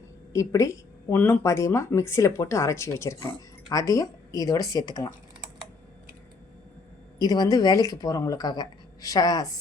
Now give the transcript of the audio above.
இப்படி ஒன்றும் பதியமாக மிக்சியில் போட்டு அரைச்சி வச்சுருக்கேன். அதையும் இதோடு சேர்த்துக்கலாம். இது வந்து வேலைக்கு போகிறவங்களுக்காக.